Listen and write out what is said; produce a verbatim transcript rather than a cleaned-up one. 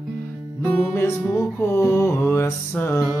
No mesmo coração.